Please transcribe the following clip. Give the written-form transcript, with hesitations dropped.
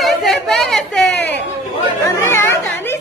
Espérese. Andrea, ella.